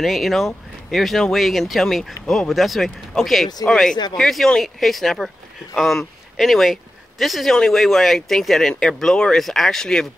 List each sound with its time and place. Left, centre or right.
0.0 s speech: centre